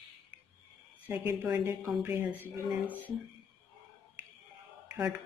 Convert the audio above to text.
Second point है कॉम्प्रिहेंसिवनेस। Third.